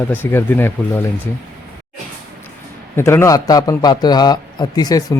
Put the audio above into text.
तशी गर्दी नाही फुलवाल्यांची. मित्रांनो, आत्ता आपण पाहतोय हा अतिशय सुंदर.